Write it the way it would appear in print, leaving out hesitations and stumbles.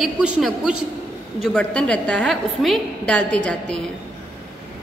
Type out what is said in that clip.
कुछ न कुछ जो बर्तन रहता है उसमें डालते जाते हैं।